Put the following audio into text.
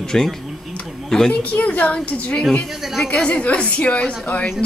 Drink? I think you're going to drink it because it was yours orange.